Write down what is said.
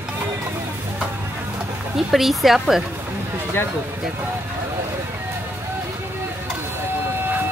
Ni perisa apa? Ini perisa jagung. Jagung.